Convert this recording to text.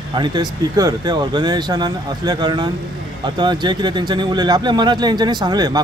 आनी ते स्पिकर ते ऑर्गनायझेशनान असल्या कारणान आतां जे कितें तेंच्यांनी उलयलें, आपल्या मनांतलें तेंच्यांनी सांगलें.